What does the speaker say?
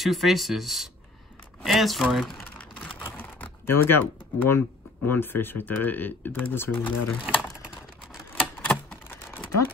Two faces. And it's fine. Then we got one face right there. That doesn't really matter. God.